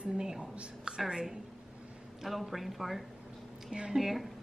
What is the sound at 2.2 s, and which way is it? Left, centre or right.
Speech, centre.